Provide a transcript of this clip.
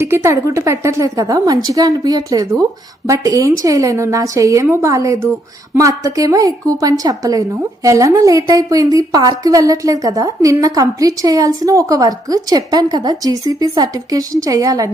ఇంటికి తడిగుడ్డ పెట్టట్లేదు కదా, మంచిగా అనిపించట్లేదు. బట్ ఏం చేయలేను, నా చెయ్యేమో బాలేదు, మా అత్తకేమో ఎక్కువ పని చెప్పలేను. ఎలానో లేట్ అయిపోయింది, పార్క్ వెళ్ళట్లేదు కదా. నిన్న కంప్లీట్ చేయాల్సిన ఒక వర్క్ చెప్పాను కదా, GCP certification చేయాలని.